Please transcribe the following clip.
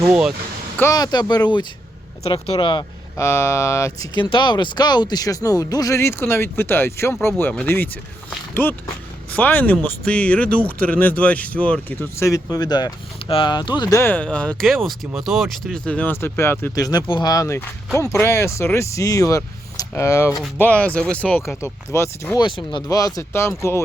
От. Ката беруть трактора, ці кентаври, скаути, щось, ну, дуже рідко навіть питають, в чому проблема. Дивіться, тут файні мости, редуктори не з 24, тут все відповідає. Тут йде кевовський мотор 495, теж непоганий, компресор, ресівер, база висока, тобто 28 на 20, там.